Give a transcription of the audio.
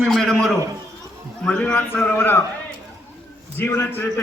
Madam ಅವರು Mallinath sir ಅವರ ಜೀವನ ಚರಿತ್ರೆ.